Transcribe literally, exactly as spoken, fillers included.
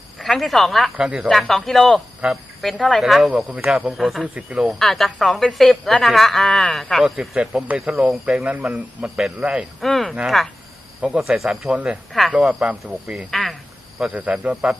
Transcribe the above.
ครั้งที่สองละ ครั้งที่สอง จากสองกิโล ครับ เป็นเท่าไหร่คะ แต่แล้วบอกคุณประชาผมขอซื้อสิบกิโล อ่าจากสองเป็นสิบแล้วนะคะ อ่าค่ะ ก็สิบเสร็จผมไปทดลองแปลงนั้นมันมันแปดไร่ อืม นะ ค่ะ ผมก็ใส่สามช้อนเลย ค่ะ เพราะว่าปาล์มสิบหกปี อ่า พอใส่สามช้อนปั๊บ